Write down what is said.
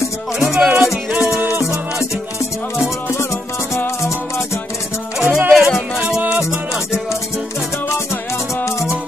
Olumbe lwalile. Olumbe lwamani.